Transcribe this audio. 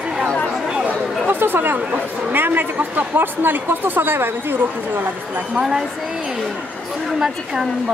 कस्तो सजाय हुनुपर्छ म्यामलाई चाहिँ, कस्तो पर्सनली कस्तो सजाय भयो भने चाहिँ यो रोकिन्छ होला जस्तो लाग्छ? मलाई चाहिँ सुरुमा चाहिँ कानुन।